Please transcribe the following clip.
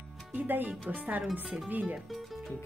E daí, gostaram de Sevilha?